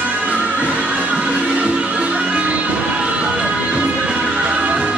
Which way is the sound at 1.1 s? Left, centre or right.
Right.